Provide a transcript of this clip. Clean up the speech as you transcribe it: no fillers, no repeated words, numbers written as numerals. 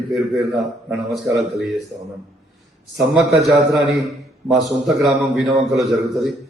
పేరు పేరున నా నమస్కారాలు తెలియజేస్తా ఉన్నాను. సమ్మక్క జాతర అని మా సొంత గ్రామం వీణవంకలో జరుగుతుంది.